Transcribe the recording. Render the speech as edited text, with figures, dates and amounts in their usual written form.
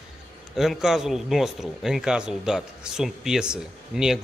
În cazul nostru, în cazul dat, sunt piese negru.